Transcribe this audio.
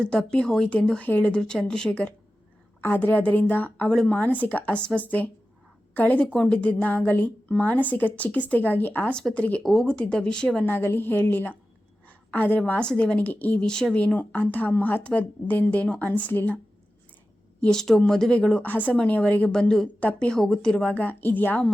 ತಪ್ಪಿ ಹೋಯಿತೆಂದು ಹೇಳಿದರು ಚಂದ್ರಶೇಖರ್. ಆದರೆ ಅದರಿಂದ ಅವಳು ಮಾನಸಿಕ ಅಸ್ವಸ್ಥತೆ ಕಳೆದುಕೊಂಡಿದ್ದನ್ನಾಗಲಿ, ಮಾನಸಿಕ ಚಿಕಿತ್ಸೆಗಾಗಿ ಆಸ್ಪತ್ರೆಗೆ ಹೋಗುತ್ತಿದ್ದ ವಿಷಯವನ್ನಾಗಲಿ ಹೇಳಲಿಲ್ಲ. ಆದರೆ ವಾಸುದೇವನಿಗೆ ಈ ವಿಷಯವೇನೂ ಅಂತಹ ಮಹತ್ವದ್ದೆಂದೇನೂ ಅನ್ನಿಸಲಿಲ್ಲ. ಎಷ್ಟೋ ಮದುವೆಗಳು ಹಸೆಮಣೆಯವರೆಗೆ ಬಂದು ತಪ್ಪಿ ಹೋಗುತ್ತಿರುವಾಗ ಇದ್ಯಾವ.